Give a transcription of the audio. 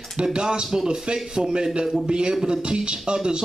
The gospel to faithful men that will be able to teach others.